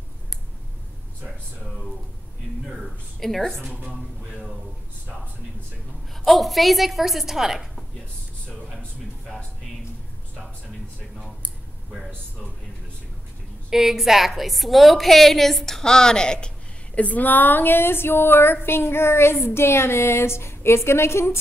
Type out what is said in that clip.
Sorry, so in nerves. In nerves? Some of them will stop sending the signal. Oh, phasic versus tonic. Yes, so I'm assuming fast pain stops sending the signal, whereas slow pain, the signal continues. Exactly. Slow pain is tonic. As long as your finger is damaged, it's going to continue.